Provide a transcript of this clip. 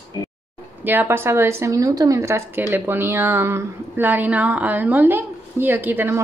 Ya ha pasado ese minuto mientras que le ponía la harina al molde y aquí tenemos.